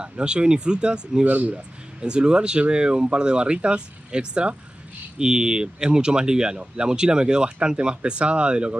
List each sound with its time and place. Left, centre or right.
0.0 s speech: centre